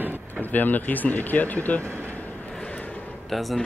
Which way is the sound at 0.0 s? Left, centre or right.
Right.